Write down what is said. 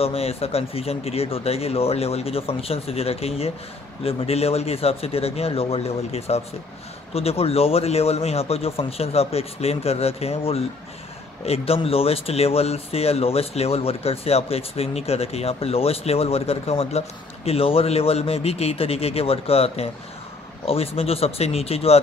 हमें ऐसा confusion create होता है कि लोअर लेवल के जो फंक्शंस दे रखे हैं ये मिडिल लेवल के हिसाब से दे रखे हैं या लोअर लेवल के हिसाब से। तो देखो लोअर लेवल में यहाँ पर जो फंक्शंस आपको एक्सप्लेन कर रखे हैं वो एकदम लोवेस्ट लेवल से या lowest level worker से आपको एक्सप्लेन नहीं कर रखे। यहाँ पर lowest level worker का मतलब कि लोअर लेवल में भी कई तरीके के वर्कर आते हैं और इसमें जो सबसे नीचे जो आते